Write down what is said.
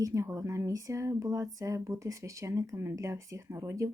Їхня головна місія була це бути священниками для всіх народів.